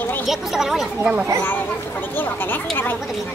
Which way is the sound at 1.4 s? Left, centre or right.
Left.